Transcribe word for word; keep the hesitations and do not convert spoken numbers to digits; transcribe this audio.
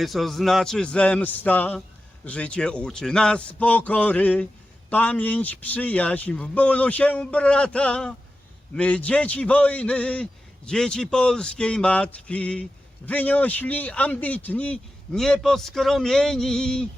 Co znaczy zemsta? Życie uczy nas pokory, pamięć, przyjaźń w bólu się brata. My dzieci wojny, dzieci polskiej matki, wyniośli, ambitni, nieposkromieni.